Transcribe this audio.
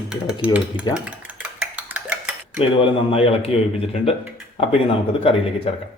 ഇളക്കി യോജിപ്പിക്കാം. ഇതുപോലെ നന്നായി ഇളക്കി യോജിപ്പിച്ചിട്ടുണ്ട്. അപ്പോൾ ഇനി നമുക്കത് കറിയിലേക്ക് ചേർക്കാം.